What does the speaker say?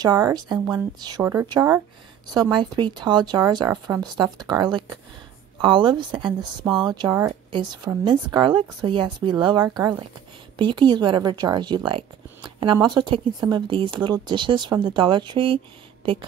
Jars and one shorter jar. So my three tall jars are from stuffed garlic olives and the small jar is from minced garlic. So yes, we love our garlic, but you can use whatever jars you like. And I'm also taking some of these little dishes from the Dollar Tree. They